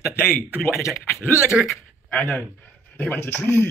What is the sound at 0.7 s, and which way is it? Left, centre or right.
Speech, left.